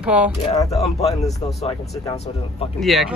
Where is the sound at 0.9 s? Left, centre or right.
Left.